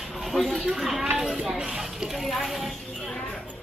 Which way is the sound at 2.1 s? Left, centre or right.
Centre.